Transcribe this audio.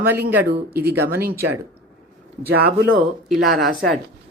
రామలింగడు ఇది గమనించాడు. జాబులో ఇలా రాశాడు.